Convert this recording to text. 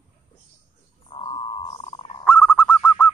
(no speech)